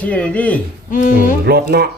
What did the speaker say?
ที่เลยดิ รถเนาะ